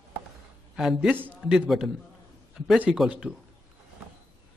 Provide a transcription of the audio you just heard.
and this button and press equals to.